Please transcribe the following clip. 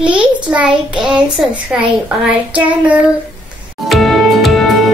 Please like and subscribe our channel.